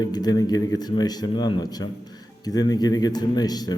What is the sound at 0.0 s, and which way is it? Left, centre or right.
Speech, centre.